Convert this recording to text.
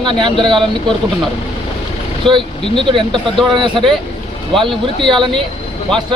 న్యాయం జరగాలని కోరుకుంటున్నారు. సో నిందితుడు ఎంత పెద్దవాడైనా సరే వాళ్ళని ఉరి తీయాలని ఫాస్ట్.